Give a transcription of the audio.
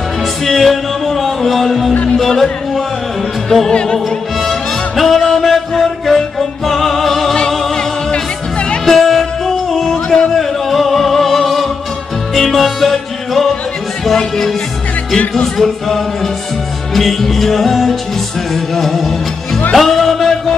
Si enamorado al mundo le cuento, nada mejor que el compás de tu cadera y más bello de tus valles y tus volcanes, niña hechicera. Nada mejor.